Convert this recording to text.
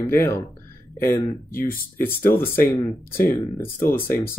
Down, and it's still the same tune, it's still the same song.